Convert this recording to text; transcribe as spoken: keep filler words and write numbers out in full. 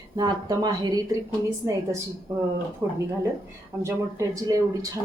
ना आत्ता माहेरी तरी कुणीच नाही तशी अं, फोडणी घालत. आमच्या मोठ्या आजीला एवढी छान.